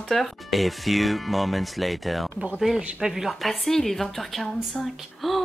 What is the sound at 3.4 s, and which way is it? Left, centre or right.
Speech, centre.